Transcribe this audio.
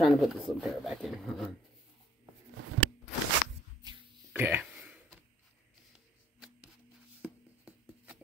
Trying to put this little pair back in. Okay.